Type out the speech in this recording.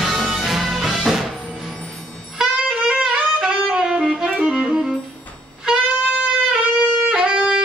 (no speech)